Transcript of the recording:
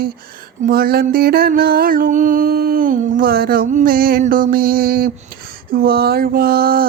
வளர்ந்திட நாளும் வரம் வேண்டுமே. வாழ்வா.